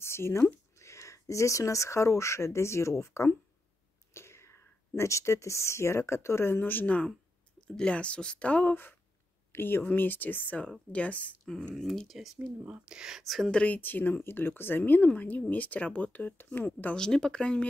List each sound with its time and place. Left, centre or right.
0.0 s speech: left
7.6 s speech: centre
11.7 s speech: centre
12.4 s speech: centre
13.5 s speech: centre
13.7 s speech: left
16.9 s speech: centre